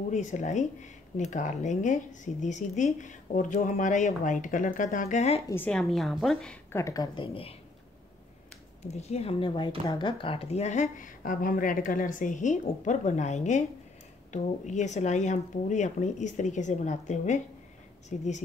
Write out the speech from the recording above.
पूरी सिलाई निकाल लेंगे सीधी सीधी। और जो हमारा ये वाइट कलर का धागा है इसे हम यहाँ पर कट कर देंगे। देखिए हमने वाइट धागा काट दिया है। अब हम रेड कलर से ही ऊपर बनाएंगे। तो ये सिलाई हम पूरी अपनी इस तरीके से बनाते हुए सीधी सीधी।